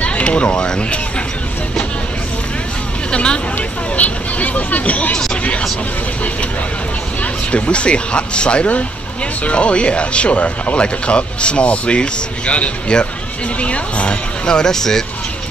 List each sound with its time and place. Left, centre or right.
0.0 s a sound: left
3.1 s speech: left
3.5 s speech: left
7.5 s speech: left; by 15.0 s centre